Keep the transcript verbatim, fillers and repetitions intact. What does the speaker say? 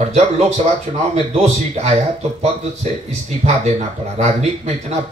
और जब लोकसभा चुनाव में दो सीट आया तो पद से इस्तीफा देना पड़ा। राजनीति में इतना।